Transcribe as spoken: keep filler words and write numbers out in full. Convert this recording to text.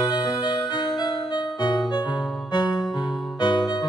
(no speech)